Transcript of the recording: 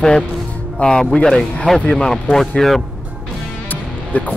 We got a healthy amount of pork here. The